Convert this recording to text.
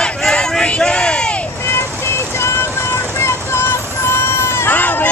Every day! $50 rip-off run!